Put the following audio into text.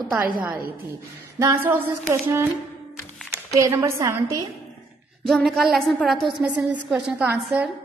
उतारी जा रही थी। The answer of this question page number 70, जो हमने कल लेसन पढ़ा था उसमें से इस क्वेश्चन का आंसर।